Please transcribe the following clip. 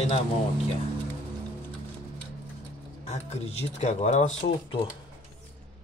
Na mão aqui, ó. Acredito que agora ela soltou.